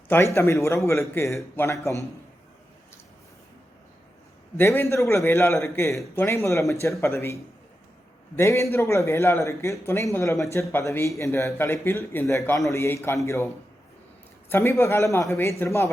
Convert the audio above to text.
தாய் தமிழ் உறவுகளுக்கு வணக்கம். தேவேந்திரகுல வேளாளருக்கு துணை முதலமைச்சர் பதவி. தேவேந்திரகுல வேளாளருக்கு துணை முதலமைச்சர் பதவி என்ற தலைப்பில் இந்த காணொளியை காண்கிறோம். சமீப காலமாகவே திருமாவளவன்.